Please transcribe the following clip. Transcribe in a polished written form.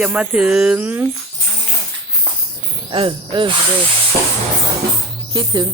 จะมาถึง เออ เออ ดู คิดถึง